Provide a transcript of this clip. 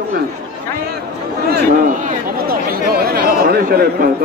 Thov nej sawv daws pom.